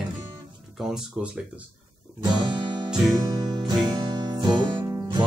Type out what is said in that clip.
D. The counts goes like this: 1, 2, 3, 4, 1.